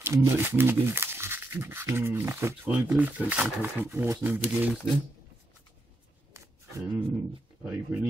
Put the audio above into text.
much needed subscribers, because I have some awesome videos there, and I really